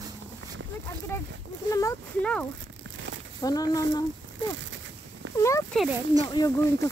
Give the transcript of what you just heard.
Look, I'm gonna melt snow. Oh, no. Yeah. I melted it. No, you're going to